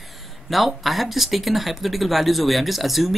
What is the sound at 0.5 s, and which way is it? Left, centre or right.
Speech, centre.